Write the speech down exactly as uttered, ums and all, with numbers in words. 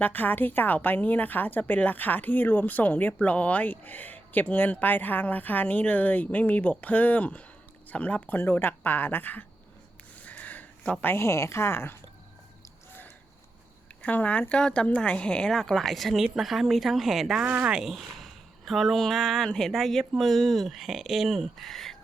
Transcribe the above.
ราคาที่กล่าวไปนี่นะคะ จะเป็นราคาที่รวมส่งเรียบร้อย เก็บเงินปลายทางราคานี้เลย ไม่มีบวกเพิ่มสำหรับคอนโดดักปลานะคะ ต่อไปแหค่ะ ทางร้านก็จำหน่ายแหหลากหลายชนิดนะคะ มีทั้งแหได้ ทอโรงงาน แหได้เย็บมือ แหเอ็น